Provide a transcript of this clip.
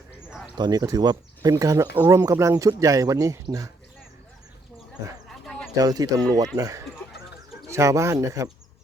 ตอนนี้ก็ถือว่าเป็นการรวมกำลังชุดใหญ่วันนี้นะ เจ้าหน้าที่ตำรวจนะ ชาวบ้านนะครับ